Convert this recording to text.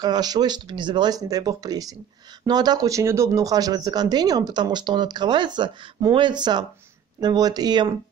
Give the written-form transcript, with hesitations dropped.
хорошо, и чтобы не завелась, не дай бог, плесень. Ну а так очень удобно ухаживать за контейнером, потому что он открывается, моется, вот, и